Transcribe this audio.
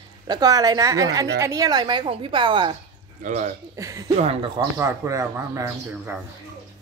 แล้วก็อะไรนะ อันนี้อร่อยไหมของพี่เปาอ่ะ อร่อย อยู่หันกับของทอดผู้แล้วมาแม่งเก่งสาว